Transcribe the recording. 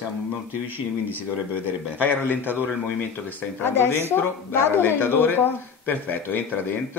Siamo molto vicini, quindi si dovrebbe vedere bene. Fai il rallentatore il movimento che sta entrando Adesso dentro. Vado nel Rallentatore. buco. Perfetto, entra dentro.